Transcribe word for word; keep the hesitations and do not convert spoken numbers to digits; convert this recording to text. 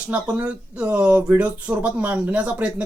आपण व्हिडिओ स्वरूपात मांडण्याचा प्रयत्न.